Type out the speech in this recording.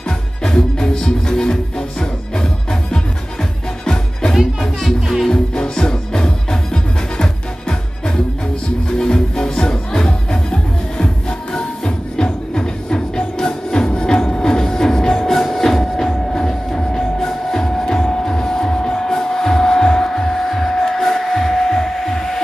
Dumbe sumbe lupa samba. Dumbe sumbe lupa samba. Dumbe sumbe lupa samba.